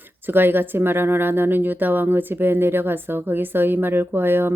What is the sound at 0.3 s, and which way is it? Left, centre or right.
A woman's voice, right.